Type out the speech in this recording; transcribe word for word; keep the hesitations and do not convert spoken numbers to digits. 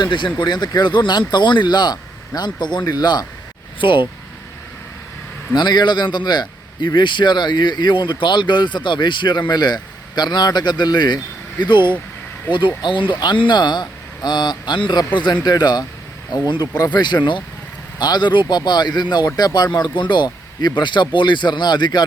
Representation ಕೊಡಿ ಅಂತ ಕೇಳಿದ್ರು. ನಾನು ತಗೊಂಡಿಲ್ಲ, ನಾನು ತಗೊಂಡಿಲ್ಲ. ಸೊ ನನಗೆ ಹೇಳೋದೇನಂತಂದರೆ, ಈ ವೇಶ್ಯರ ಈ ಈ ಒಂದು ಕಾಲ್ ಗರ್ಲ್ಸ್ ಅಥವಾ ವೇಶ್ಯರ ಮೇಲೆ ಕರ್ನಾಟಕದಲ್ಲಿ ಇದು ಒಂದು ಒಂದು ಅನ್ನ ಅನ್ರೆಪ್ರೆಸೆಂಟೆಡ್ ಒಂದು ಪ್ರೊಫೆಷನ್ನು. ಆದರೂ ಪಾಪ ಇದರಿಂದ ಹೊಟ್ಟೆಪಾಡು ಮಾಡಿಕೊಂಡು ಈ ಭ್ರಷ್ಟ ಪೊಲೀಸರನ್ನ, ಅಧಿಕಾರಿ.